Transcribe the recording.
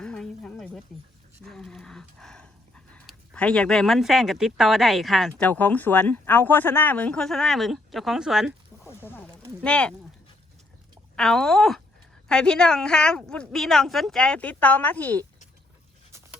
ทั้งไม้ทั้งไม้เบิดนี่เรื่องของมัน ใครอยากได้มันแซงก็ติดต่อได้ค่ะ เจ้าของสวน เอาโฆษณามึงโฆษณามึงเจ้าของสวน โฆษณาเรา แน่ เอาให้พี่น้องค่ะพี่น้องสนใจติดต่อมาที่